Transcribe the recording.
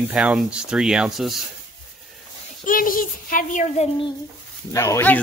Pounds, 3 ounces. And he's heavier than me. No, he's